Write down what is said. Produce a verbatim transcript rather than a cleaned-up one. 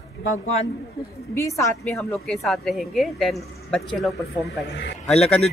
भगवान भी साथ में हम लोग के साथ रहेंगे, then बच्चे लोग परफॉर्म करेंगे। Hailakandi.